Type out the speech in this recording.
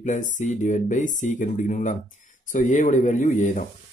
Plus c divide by c கண்டுபிடிக்கணுங்களா? So ஏவோட value ஏ தான்.